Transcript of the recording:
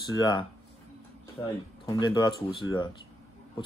湿啊，现在空间都要除湿了。